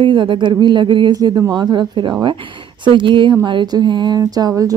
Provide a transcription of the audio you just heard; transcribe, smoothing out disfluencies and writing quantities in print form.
ज़्यादा गर्मी लग रही है, इसलिए दिमाग थोड़ा फिरा हुआ है। सो ये हमारे जो हैं चावल जो।